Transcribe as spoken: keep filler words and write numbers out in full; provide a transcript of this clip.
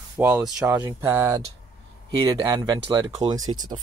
Wireless charging pad, heated and ventilated cooling seats at the